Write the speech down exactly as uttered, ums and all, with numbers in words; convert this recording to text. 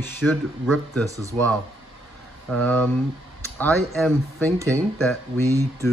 Should rip this as well. Um, I am thinking that we do.